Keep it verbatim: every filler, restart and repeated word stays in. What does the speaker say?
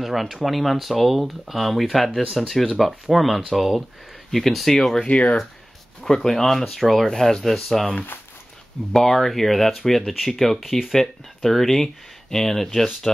Is around twenty months old. Um, we've had this since he was about four months old. You can see over here quickly on the stroller, it has this um, bar here. That's, we had the Chicco KeyFit thirty, and it just